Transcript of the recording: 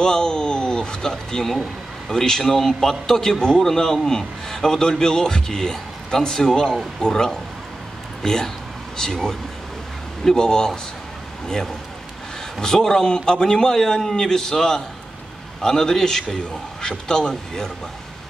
В такт ему в речном потоке бурном вдоль Беловки танцевал Урал. Я сегодня любовался небом, взором обнимая небеса, а над речкою шептала верба.